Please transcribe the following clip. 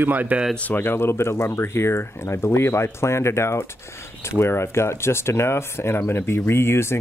My bed, so I got a little bit of lumber here, and I believe I planned it out to where I've got just enough, and I'm going to be reusing.